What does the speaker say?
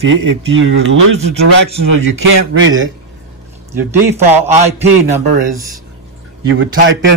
If you lose the directions or you can't read it, your default IP number is, you would type in.